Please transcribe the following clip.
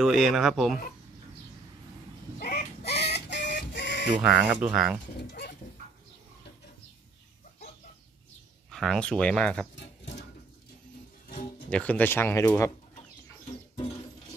ดูเองนะครับผม ดูหางครับดูหาง หางสวยมากครับ เดี๋ยวขึ้นตาชั่งให้ดูครับ